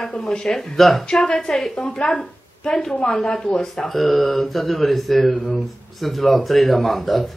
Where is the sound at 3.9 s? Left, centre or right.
Centre.